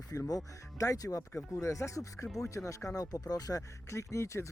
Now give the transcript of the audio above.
Filmu. Dajcie łapkę w górę, zasubskrybujcie nasz kanał, poproszę, kliknijcie.